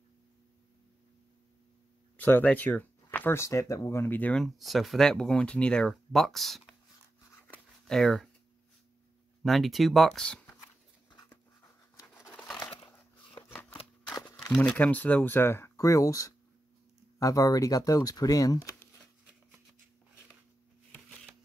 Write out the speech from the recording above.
So that's your first step that we're going to be doing. So for that, we're going to need our box, our 92 box. And when it comes to those grills, I've already got those put in.